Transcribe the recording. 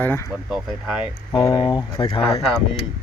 นะ บนต่อไฟท้าย อ๋อไฟท้าย ถ้ามี